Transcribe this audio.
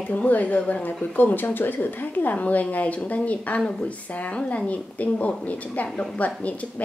Thứ 10 rồi và là ngày cuối cùng trong chuỗi thử thách là 10 ngày chúng ta nhịn ăn vào buổi sáng, là nhịn tinh bột, nhịn chất đạm động vật, nhịn chất béo.